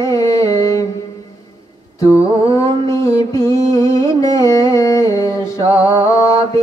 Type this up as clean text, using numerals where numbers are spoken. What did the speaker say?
তুমি বিনে সবই।